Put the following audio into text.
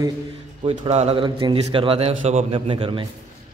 कोई थोड़ा अलग अलग चेंजेस करवाते हैं सब अपने अपने घर में।